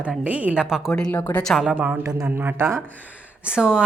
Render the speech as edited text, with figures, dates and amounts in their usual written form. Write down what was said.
కాదండి, ఇలా పకోడీల్లో కూడా చాలా బాగుంటుంది అనమాట. సో.